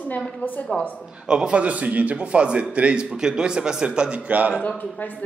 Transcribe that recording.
Cinema que você gosta. Eu vou fazer o seguinte, eu vou fazer três, porque dois você vai acertar de cara. Mas ok, faz.